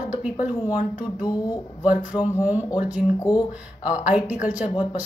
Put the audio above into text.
The people who want to do work from home और जिनको IT culture बहुत पसंद।